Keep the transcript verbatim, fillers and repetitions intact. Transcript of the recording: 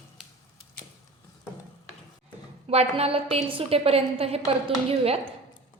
वाटणाला तेल सुटेपर्यंत हे परतून घेऊयात.